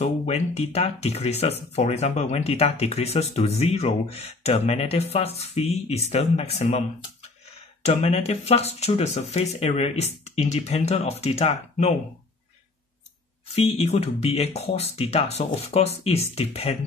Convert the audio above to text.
So when theta decreases, for example, when theta decreases to 0, the magnetic flux phi is the maximum. The magnetic flux through the surface area is independent of theta. No. Phi equal to BA cos theta, so of course it's dependent.